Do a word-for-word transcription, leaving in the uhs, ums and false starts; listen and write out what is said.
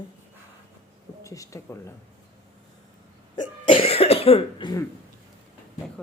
খুব চেষ্টা করলাম। দেখো।